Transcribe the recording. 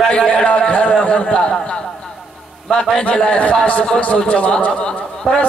اهڙا گهر هوندا، مان ڪنهن جي لاءِ خاص ڪونه ٿو چوان، پر۔